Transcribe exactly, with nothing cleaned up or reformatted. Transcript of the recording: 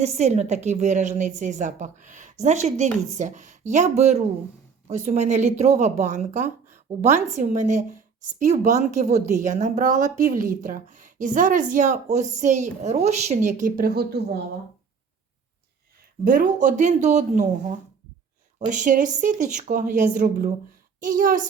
Не сильно такий виражений цей запах. Значить, дивіться, я беру, ось у мене літрова банка, у банці у мене з пів банки води я набрала пів літра. І зараз я ось цей розчин, який приготувала, беру один до одного. Ось через ситечко я зроблю. І я ось